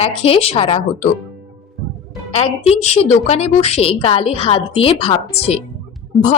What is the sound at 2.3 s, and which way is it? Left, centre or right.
A woman's voice, left.